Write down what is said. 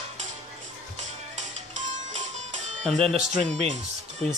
And then the string beans. Ito po yung